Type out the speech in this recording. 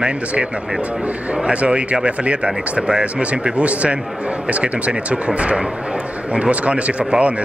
Nein, das geht noch nicht. Also ich glaube, er verliert auch nichts dabei. Es muss ihm bewusst sein, es geht um seine Zukunft dann. Und was kann er sich verbauen?